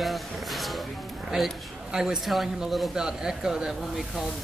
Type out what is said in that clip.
I was telling him a little about Echo, that when we called.